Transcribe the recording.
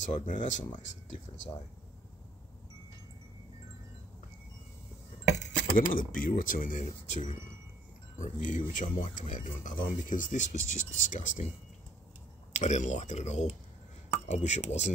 Side, man, that's what makes the difference, eh? I've got another beer or two in there to review, which I might come out and do another one because this was just disgusting. I didn't like it at all. I wish it wasn't.